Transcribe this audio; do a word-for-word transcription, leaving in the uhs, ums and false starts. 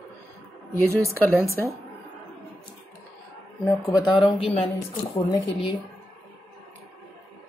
ये जो इसका लेंस है, मैं आपको बता रहा हूँ कि मैंने इसको खोलने के लिए।